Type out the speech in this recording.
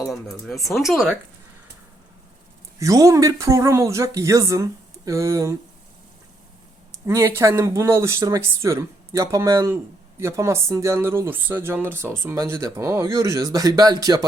Falan lazım. Yani sonuç olarak yoğun bir program olacak yazın. Niye kendim bunu alıştırmak istiyorum. Yapamayan, yapamazsın diyenler olursa canları sağ olsun. Bence de yapamam ama göreceğiz. Belki yapar.